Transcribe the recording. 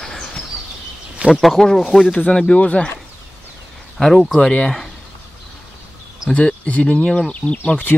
Вот, похоже, выходит из анабиоза араукария. Зазеленела активно.